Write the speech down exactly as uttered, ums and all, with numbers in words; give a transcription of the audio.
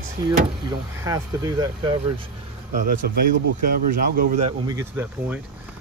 Here, you don't have to do that coverage. Uh, that's available coverage. I'll go over that when we get to that point.